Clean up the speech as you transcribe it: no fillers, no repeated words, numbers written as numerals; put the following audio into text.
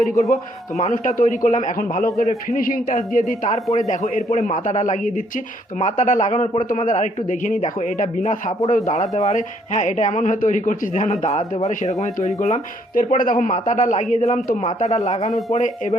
তৈরি করব। তো মানুষটা তৈরি করলাম, এখন ভালো করে ফিনিশিং টাচ দিয়ে দিই। তারপরে দেখো এরপরে মাথাটা লাগিয়ে দিচ্ছি। তো মাথাটা লাগানোর পরে তোমাদের আরেকটু দেখিয়ে নিই। দেখো এটা বিনা সাপোর্টেও দাঁড়াতে পারে। হ্যাঁ, এটা এমনভাবে তৈরি করছি যেন দাঁড়াতে পারে, সেরকমই তৈরি করলাম। তো এরপরে দেখো মাথাটা লাগিয়ে দিলাম। তো মাথাটা লাগানোর পরে এবার